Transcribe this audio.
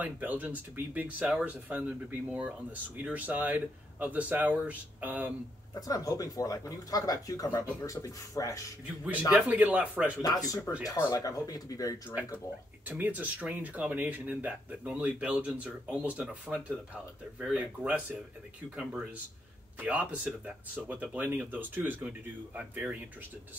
Find Belgians to be big sours. I find them to be more on the sweeter side of the sours. That's what I'm hoping for. Like when you talk about cucumber, I'm hoping for something fresh. We should definitely get a lot fresh with the cucumbers. Not super tart. Like I'm hoping it to be very drinkable. To me, it's a strange combination in that normally Belgians are almost an affront to the palate. They're very aggressive, and the cucumber is the opposite of that. So what the blending of those two is going to do, I'm very interested to